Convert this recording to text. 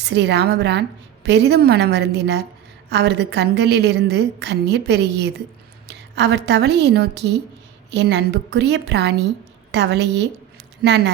ஸ்ரீ ராமபிரான் பெரிதும் மனம் வருந்தினார். அவரது கண்களிலிருந்து கண்ணீர் பெருகியது. அவர் தவளையை நோக்கி, என் அன்புக்குரிய பிராணி தவளையே, நான்